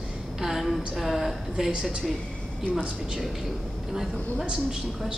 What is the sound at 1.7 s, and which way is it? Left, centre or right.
Speech, right.